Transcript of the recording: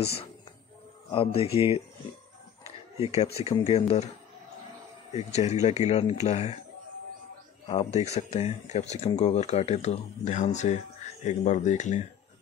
आप देखिए, ये कैप्सिकम के अंदर एक जहरीला कीड़ा निकला है। आप देख सकते हैं, कैप्सिकम को अगर काटें तो ध्यान से एक बार देख लें।